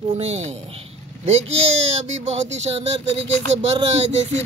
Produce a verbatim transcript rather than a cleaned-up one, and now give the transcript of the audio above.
पुणे। देखिए अभी बहुत ही शानदार तरीके से भर रहा है जैसे।